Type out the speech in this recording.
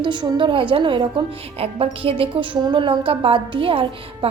সুন্দর হয় জানো, এরকম একবার খেয়ে দেখো শুকনো লঙ্কা বাদ দিয়ে আর।